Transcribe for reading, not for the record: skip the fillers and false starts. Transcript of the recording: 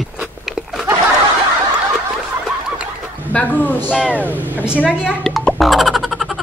Bagus. Habisin lagi ya.